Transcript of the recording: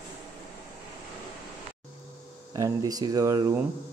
And this is our room.